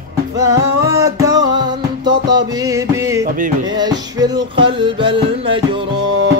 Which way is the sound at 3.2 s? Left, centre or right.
Right.